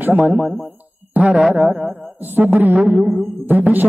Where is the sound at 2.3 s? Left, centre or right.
Right.